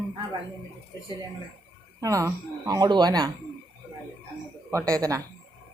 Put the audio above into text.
ആണോ? അങ്ങോട്ട് പോകാനാ? കോട്ടയത്തിനാ?